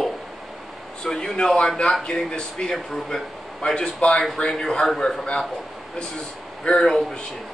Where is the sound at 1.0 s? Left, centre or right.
Centre.